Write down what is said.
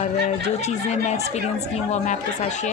और जो चीज़ें मैं एक्सपीरियंस की हूँ वो मैं आपके साथ शेयर।